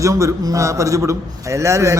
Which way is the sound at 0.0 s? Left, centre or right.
Right.